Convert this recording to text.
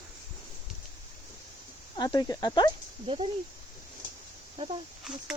Atoy, atoy? Dito ni. Data, basta.